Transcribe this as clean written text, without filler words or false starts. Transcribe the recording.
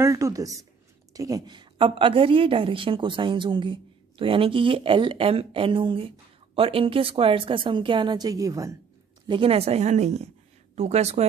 To this, ठीक है। अब अगर ये डायरेक्शन कोसाइंस होंगे तो यानी कि ये L M N होंगे और इनके स्क्वायर्स का सम क्या आना चाहिए, 1, लेकिन ऐसा यहाँ नहीं है। 2 का स्क्वायर।